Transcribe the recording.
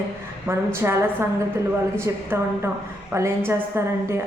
మనం చాలా సంగతులు వాళ్ళకి చెప్తూ ఉంటాం. వాళ్ళు ఏం చేస్తారంటే.